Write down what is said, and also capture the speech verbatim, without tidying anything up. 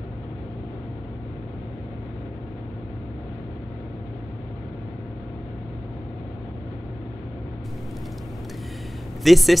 This